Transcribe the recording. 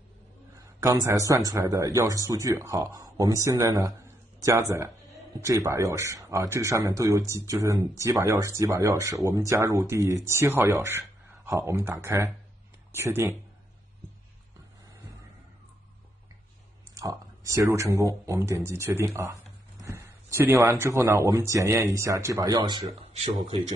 刚才算出来的钥匙数据。好，我们现在呢加载这把钥匙啊，这个上面都有几把钥匙，几把钥匙。我们加入第7号钥匙。好，我们打开，确定。好，写入成功，我们点击确定啊。确定完之后呢，我们检验一下这把钥匙是否可以正。